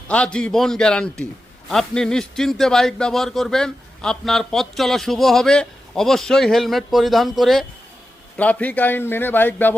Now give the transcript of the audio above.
আজীবন গ্যারান্টি। আপনি নিশ্চিন্তে বাইক ব্যবহার করবেন, আপনার পথ চলা শুভ হবে। অবশ্যই হেলমেট পরিধান করে ট্রাফিক আইন মেনে বাইক ব্যবহার।